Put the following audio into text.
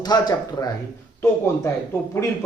Chapter आहे तो कोणता आहे, तो पुढील.